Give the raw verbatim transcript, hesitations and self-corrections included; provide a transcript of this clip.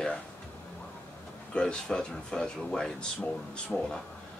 Grows further and further away and smaller and smaller.